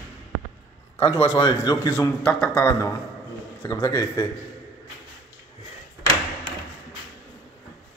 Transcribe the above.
Quand tu vois souvent une vidéo qui zoome, tac, tac, tac, là, non. C'est comme ça qu'il fait.